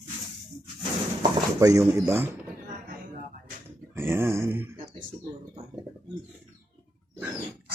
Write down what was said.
Ito pa yung iba. Ayan. Dapat siguro pa.